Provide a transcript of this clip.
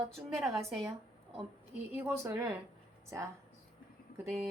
쭉 내려가세요. 이곳을 자, 그대로.